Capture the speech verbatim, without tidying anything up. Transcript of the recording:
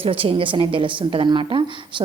Changes అనేది తెలుస్తుంటుంది అనమాట. So.